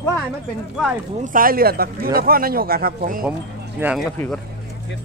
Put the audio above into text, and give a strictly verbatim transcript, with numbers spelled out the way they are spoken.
ว่ายมันเป็นว่ายฝูงสายเลือดแบบอยู่นครนายกอะครับของ ผมย่างมาพี่ก็